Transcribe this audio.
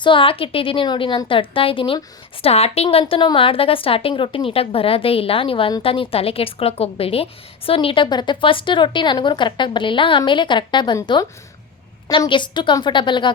So ಹಾಕಿಟ್ಟಿದ್ದೀನಿ ನೋಡಿ, ನಾನು ತಟ್ತಾ ಇದ್ದೀನಿ. ಸ್ಟಾರ್ಟಿಂಗ್ ಅಂತೂ ನಾವು ಮಾಡಿದಾಗ ಸ್ಟಾರ್ಟಿಂಗ್ ರೊಟ್ಟಿ ನೀಟಾಗಿ ಬರೋದೇ ಇಲ್ಲ. ನೀವು ತಲೆ ಕೆಡ್ಸ್ಕೊಳಕ್ಕೆ ಹೋಗಬೇಡಿ. ಸೊ ನೀಟಾಗಿ ಬರುತ್ತೆ. ಫಸ್ಟ್ ರೊಟ್ಟಿ ನನಗೂ ಕರೆಕ್ಟಾಗಿ ಬರಲಿಲ್ಲ, ಆಮೇಲೆ ಕರೆಕ್ಟಾಗಿ ಬಂತು. ನಮ್ಗೆ ಎಷ್ಟು ಕಂಫರ್ಟಬಲ್ಗೆ.